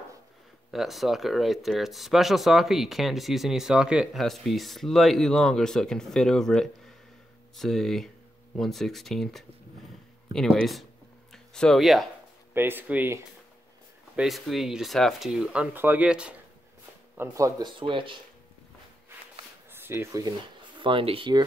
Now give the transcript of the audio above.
That socket right there. It's a special socket. You can't just use any socket. It has to be slightly longer so it can fit over it. It's a 1/16. Anyways, so yeah, basically you just have to unplug it, unplug the switch. See if we can find it here.